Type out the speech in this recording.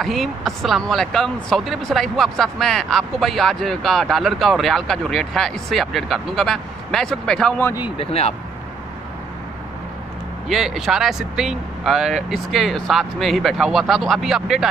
अस्सलाम वालेकुम। सऊदी अरब से लाइव हूँ आपके साथ। मैं आपको भाई आज का डॉलर का और रियाल का जो रेट है इससे अपडेट कर दूंगा। मैं इस वक्त बैठा हुआ हूँ जी, देख लें आप, ये इशारा है सित्तीन, इसके साथ में ही बैठा हुआ था। तो अभी अपडेट।